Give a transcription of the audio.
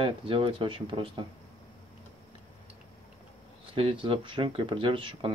Это делается очень просто. Следите за пружинкой и придерживайтесь, чтобы она